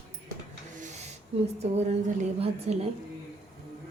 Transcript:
मस्त वरण झाले, भात झालाय.